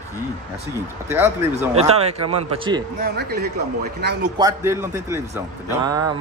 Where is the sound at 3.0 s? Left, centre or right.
Right.